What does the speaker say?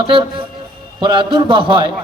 মতের প্রাদুর্ভাব হয়।